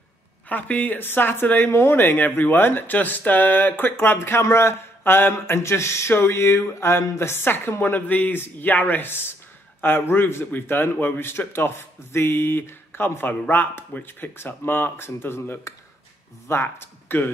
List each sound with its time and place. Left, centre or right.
0.5 s speech: left